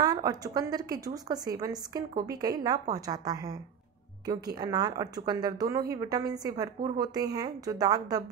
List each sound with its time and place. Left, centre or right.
0.0 s a woman's voice: centre